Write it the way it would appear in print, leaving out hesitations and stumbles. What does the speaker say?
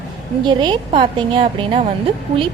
இங்கே ரேட் பார்த்தீங்க அப்படின்னா வந்து புளி.